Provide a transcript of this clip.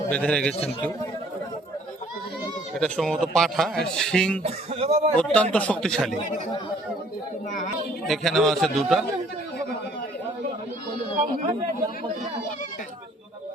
বেঁধে রেখেছেন কেউ। এটা সম্ভবত পাঠা, আর শিং অত্যন্ত শক্তিশালী। এখানেও আছে দুটা।